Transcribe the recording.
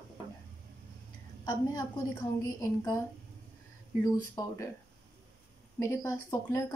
अब मैं आपको दिखाऊंगी इनका लूज़ पाउडर। मेरे पास फोकलर का।